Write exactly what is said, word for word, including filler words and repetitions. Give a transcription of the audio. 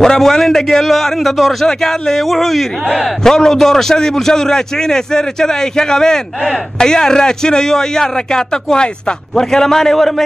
War abwaanin dhageello arrinta doorashada ka hadlayay wuxuu yidhi Rooblow doorashadii bulshadu raajicinaysay rajada ay ka qabeen ayaa raajinayo ayaa rakaata ku haysta. War kalamaanay war ma.